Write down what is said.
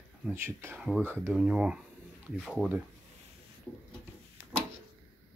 Значит, выходы у него и входы.